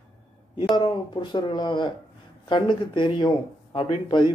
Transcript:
இதாரம் புருஷர்களாக கண்ணுக்கு தெரியும் அப்படின்னு பதிவு.